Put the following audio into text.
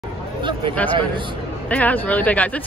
That's better. It has really big eyes. It's